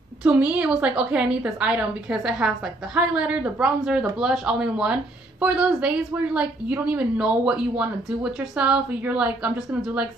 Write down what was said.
To me, it was like, okay, I need this item because it has like the highlighter, the bronzer, the blush all in one. For those days where like you don't even know what you want to do with yourself, you're like, I'm just gonna do like